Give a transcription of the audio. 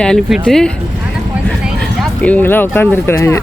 அனுப்பிட்டு இவங்கெல்லாம் உட்காந்துருக்குறாங்க.